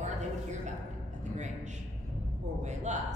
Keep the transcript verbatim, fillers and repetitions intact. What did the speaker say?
They would hear about it at the Grange, or way less.